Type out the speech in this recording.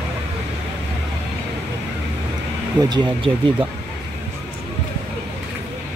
الواجهة الجديدة.